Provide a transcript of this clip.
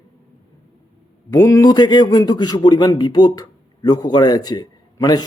বন্ধু থেকেও কিন্তু কিছু পরিমাণ বিপদ লক্ষ্য করা যাচ্ছে, মানে।